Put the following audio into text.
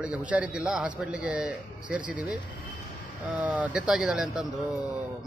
ಅವಳಿಗೆ ಹುಷಾರಿದ್ದಿಲ್ಲ, ಹಾಸ್ಪಿಟ್ಲಿಗೆ ಸೇರಿಸಿದ್ದೀವಿ, ಡೆತ್ ಆಗಿದ್ದಾಳೆ ಅಂತಂದರು.